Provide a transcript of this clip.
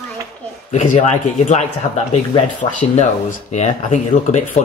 Like it. Because you like it. You'd like to have that big red flashing nose, yeah? I think you'd look a bit funny.